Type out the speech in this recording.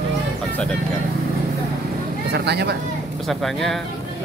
Bangsa dan negara. Pesertanya, Pak? Pesertanya.